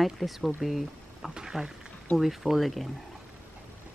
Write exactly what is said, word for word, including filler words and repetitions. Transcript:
This will be occupied, will be full again.